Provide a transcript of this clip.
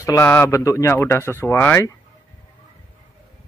Setelah bentuknya udah sesuai,